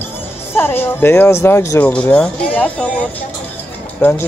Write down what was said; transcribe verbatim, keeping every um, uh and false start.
Sarı yok. Beyaz daha güzel olur ya. Beyaz olur. Bence.